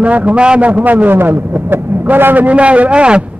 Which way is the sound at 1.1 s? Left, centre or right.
Right.